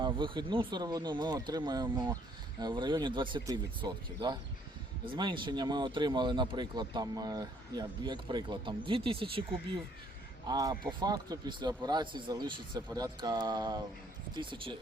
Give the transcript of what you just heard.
Вихідну сировину ми отримаємо в районі 20%. Да? Зменшення ми отримали, наприклад, там, як приклад, там 2000 кубів, а по факту після операції залишиться порядка в тисячі.